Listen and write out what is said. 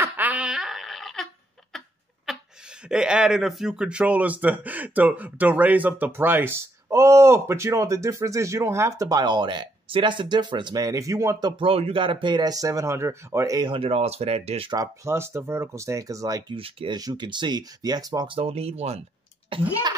They added a few controllers to raise up the price. Oh, but you know what the difference is? You don't have to buy all that. See, that's the difference, man. If you want the Pro, you got to pay that $700 or $800 for that disk drive plus the vertical stand, because as you can see, the Xbox don't need one.